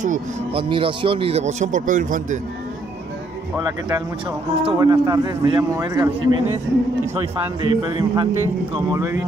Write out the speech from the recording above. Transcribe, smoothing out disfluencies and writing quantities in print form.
Su admiración y devoción por Pedro Infante. Hola, ¿qué tal? Mucho gusto, buenas tardes. Me llamo Edgar Jiménez y soy fan de Pedro Infante. Como lo he dicho.